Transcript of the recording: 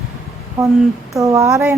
ಒಂದು ವಾರ.